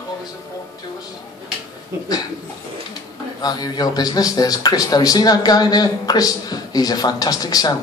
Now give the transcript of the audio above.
Always important to us. Value your business. There's Chris. Now, you see that guy there? Chris, he's a fantastic sound.